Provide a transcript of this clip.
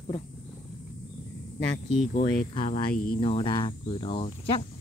クロ。鳴き声かわいいのらくろちゃん。